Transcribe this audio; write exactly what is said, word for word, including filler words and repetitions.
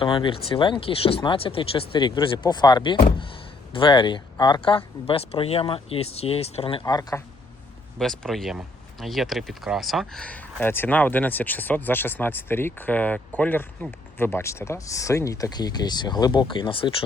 Автомобіль ціленький, шістнадцятий чистий рік. Друзі, по фарбі двері арка без проєма і з цієї сторони арка без проєма. Є три підкраса. Е, Ціна одинадцять тисяч шістсот за шістнадцятий рік. Е, Колір, ну, ви бачите, да? Синій такий якийсь, глибокий, насичений.